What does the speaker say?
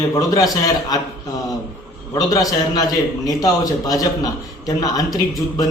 વડોદરા શહેરના જે નેતાઓ છે ભાજપના, તેમના આંતરિક જૂથબંધી.